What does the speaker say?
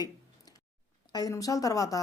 5 నిమిషాల తర్వాత.